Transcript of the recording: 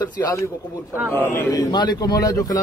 سی حاضری کو قبول فرما۔ مالک و مولا جو کلام۔